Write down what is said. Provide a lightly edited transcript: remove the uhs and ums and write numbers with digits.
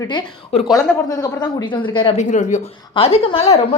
ஒரு குழந்தை பிறந்ததுக்கு அப்புறம் தான் கூட்டிகிட்டு வந்திருக்காரு அப்படிங்கிற ஒரு வியூ. அதுக்கு மேலே ரொம்ப.